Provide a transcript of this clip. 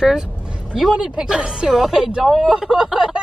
You wanted pictures too. Okay, don't.